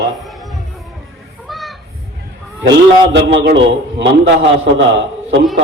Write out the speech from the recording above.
ಎಲ್ಲ ಧರ್ಮಗಳು ಮಂದಹಾಸದ ಸಂಸ್ಕಾರ.